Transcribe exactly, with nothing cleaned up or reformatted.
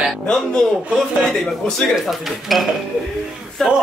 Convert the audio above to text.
なんもこの二人で今ご周ぐらい立ってて。